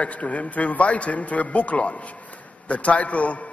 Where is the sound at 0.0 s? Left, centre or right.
Left.